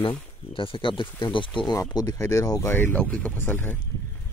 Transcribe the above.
जैसे कि आप देख सकते हैं दोस्तों, आपको दिखाई दे रहा होगा ये लौकी का फसल है।